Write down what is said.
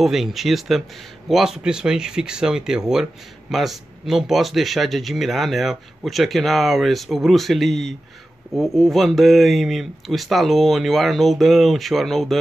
Noventista, gosto principalmente de ficção e terror, mas não posso deixar de admirar, né, o Chuck Norris, o Bruce Lee, o Van Damme, o Stallone, o Arnoldão, tio Arnoldão.